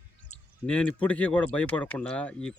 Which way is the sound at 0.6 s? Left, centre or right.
Centre.